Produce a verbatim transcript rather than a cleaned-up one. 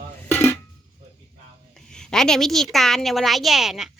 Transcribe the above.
แล้วเนี่ยวิธีการเนี่ยเวลาแย่น่ะ